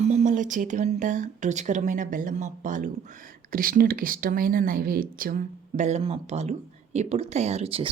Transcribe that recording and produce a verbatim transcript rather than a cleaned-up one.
అమ్మమ్మల చేతి వంట రుచికరమైన బెల్లం అప్పాలు, కృష్ణుడికి ఇష్టమైన నైవేద్యం బెల్లం అప్పాలు ఇప్పుడు తయారు చేసుకుందాం.